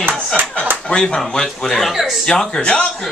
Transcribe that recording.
Where are you from? What area? Yonkers. Yonkers.